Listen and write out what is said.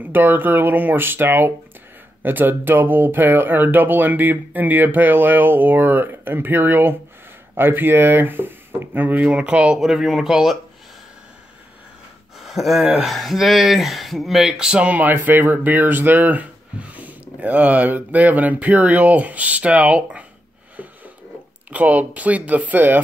Darker, a little more stout. It's a double pale or double India Pale Ale or Imperial IPA, whatever you want to call it. They make some of my favorite beers. They have an Imperial Stout called Plead the Fifth.